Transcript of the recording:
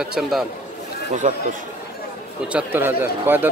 চাচ্ছেন দাম? 75। 75,000। কয় দাঁত?